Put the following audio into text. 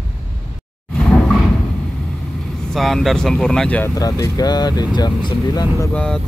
Standar sempurna Jatra 3 di jam 9 lewat.